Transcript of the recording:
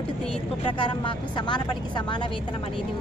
తీర్పు ప్రకారం మాకు సమాన పనికి సమాన వేతనం అనేది.